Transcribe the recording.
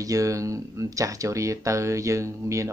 យើងចាស់ជរាទៅយើងមាន។